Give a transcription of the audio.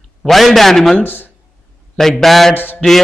Wild animals like bats, deer.